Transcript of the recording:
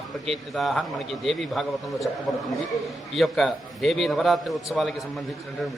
ప్రకీర్తితాః అని మనకి దేవీ భాగవతంలో చెప్పబడుతుంది. ఈ యొక్క దేవీ నవరాత్రి ఉత్సవాలకి సంబంధించినటువంటి.